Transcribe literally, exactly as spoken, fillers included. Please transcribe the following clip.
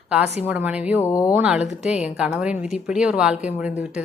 காசிமோட மனைவியோ ஓன்னு அழுதுட்டு, என் கணவரின் விதிப்படி ஒரு வாழ்க்கை முடிந்து விட்டது.